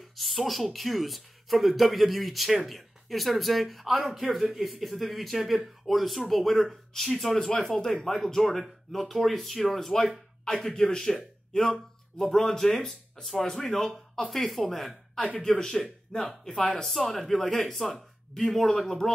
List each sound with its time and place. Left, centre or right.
0.1 s a man's voice: centre
15.3 s speech: centre
16.8 s speech: centre